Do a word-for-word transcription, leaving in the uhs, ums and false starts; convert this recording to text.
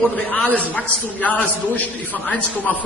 Reales Wachstum jahresdurchschnittlich von eins Komma fünf.